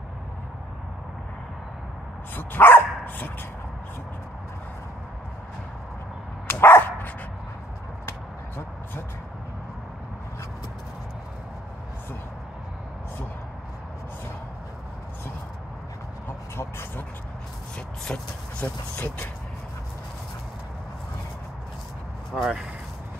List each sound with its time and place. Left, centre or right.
2.3 s dog: left
6.4 s dog: left
16.3 s vehicle: left
17.7 s vehicle: centre
18.9 s speech: left
22.3 s speech: centre